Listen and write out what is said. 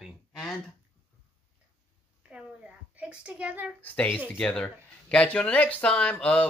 And family that picks together stays together. Catch you on the next time of